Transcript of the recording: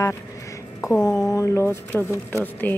Con los productos de